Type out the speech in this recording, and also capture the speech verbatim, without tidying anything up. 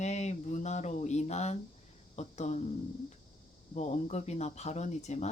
문화로 인한 어떤 뭐 언급이나 발언이지만.